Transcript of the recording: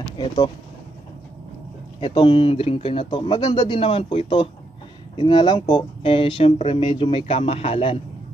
Itong drinker na to. Maganda din naman po ito. Yun nga lang po, eh syempre medyo may kamahalan.